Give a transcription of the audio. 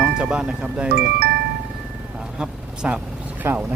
น้องชาวบ้านนะครับได้ รับทราบข่าวนะ